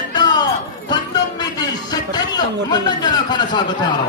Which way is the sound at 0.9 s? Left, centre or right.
Centre.